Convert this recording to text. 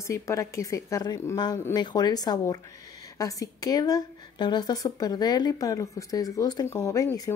Así para que se agarre más, mejor el sabor. Así queda. La verdad está súper deli para los que ustedes gusten. Como ven, hice